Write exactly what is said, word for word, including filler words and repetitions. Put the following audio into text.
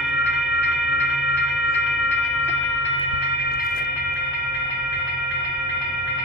(no speech)